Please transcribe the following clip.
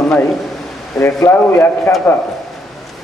ఉన్నాయి. ఎట్లాగూ వ్యాఖ్యాత.